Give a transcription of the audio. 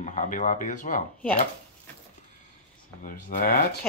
Hobby Lobby as well. Yeah. Yep. So there's that.